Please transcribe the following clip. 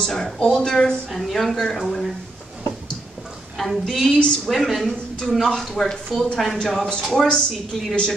Are older and younger and women. And these women do not work full-time jobs or seek leadership.